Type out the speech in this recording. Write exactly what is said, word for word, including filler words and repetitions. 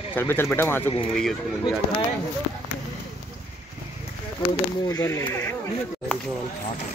चल बे चल बेटा, वहाँ से घूम गई है उसकी मुंडी, आजा। उधर मुंह उधर ले।